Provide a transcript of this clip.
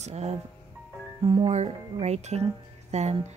Of more writing than